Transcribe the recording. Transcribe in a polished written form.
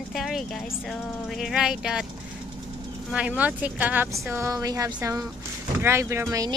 Cemetery, guys. So we ride that my multicab. So we have some driver, my